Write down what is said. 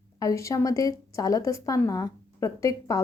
आयुष्यामध्ये चालत असताना प्रत्येक पावलावर.